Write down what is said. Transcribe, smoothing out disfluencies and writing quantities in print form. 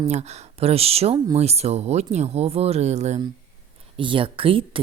Про що ми сьогодні говорили? Який ти